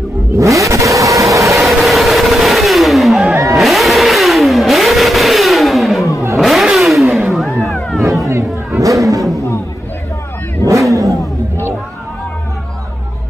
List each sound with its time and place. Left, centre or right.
0.4 s vehicle: right
1.7 s vehicle: centre
8.3 s a sound: right
10.7 s vehicle: right